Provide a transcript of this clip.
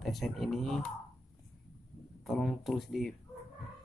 Desain ini tolong tulis di.